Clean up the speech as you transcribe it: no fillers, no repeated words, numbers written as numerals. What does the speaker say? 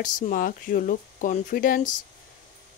Mark you look confident.